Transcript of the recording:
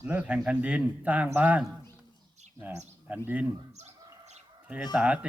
ฤกษ์แห่งแผ่นดินสร้างบ้าน นะแผ่นดิน เทสา